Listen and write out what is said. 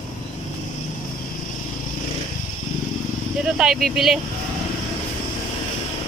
Dito tayo bibili.